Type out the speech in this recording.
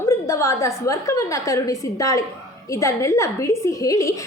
ಸಮೃದ್ಧವಾದ ಸ್ವರ್ಗವನ್ನ ಕರುಣಿಸಿದ್ದಾಳೆ. ಇದನ್ನೆಲ್ಲ ಬಿಡಿಸಿ ಹೇಳಿ.